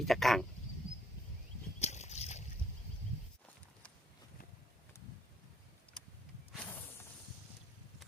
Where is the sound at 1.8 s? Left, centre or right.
Left.